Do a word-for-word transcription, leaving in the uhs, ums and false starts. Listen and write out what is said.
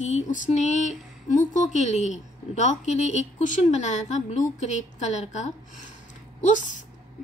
उसने मुको के लिए, डॉग के लिए एक कुशन बनाया था blue crepe colour का। उस।